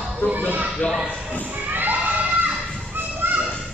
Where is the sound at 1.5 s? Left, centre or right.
Right.